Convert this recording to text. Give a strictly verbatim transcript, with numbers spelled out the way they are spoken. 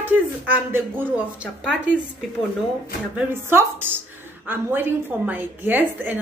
I'm the guru of chapatis. People know they are very soft. I'm waiting for my guest and.